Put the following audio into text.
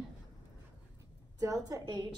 Delta H.